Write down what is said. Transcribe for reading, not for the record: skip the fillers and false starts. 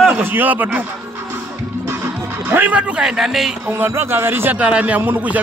Kotjinyo za patuka. Nai matu kaenda nai, onganda Kavari tja tara nai a munu kutja